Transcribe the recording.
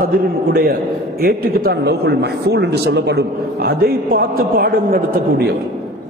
கதிரின் உடைய ஏட்டுக்குத்தான் லௌஹுல் மஹ்ஃபூழ் என்று சொல்லப்படும். அதை பார்த்து பாடம் நடத்தக்கூடியவர்.